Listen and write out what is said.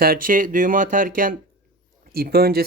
Serçe düğümü atarken ipi önce.